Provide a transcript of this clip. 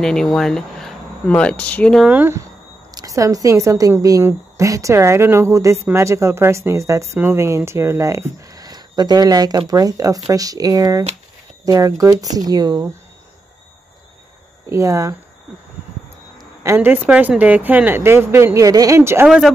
Anyone much, you know? So I'm seeing something being better. I don't know who this magical person is that's moving into your life, but they're like a breath of fresh air. They're good to you. Yeah. And this person, they've been, yeah, they enjoy. I was